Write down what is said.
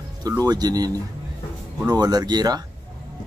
Tulluu wajjiniin kunoo wal argeera.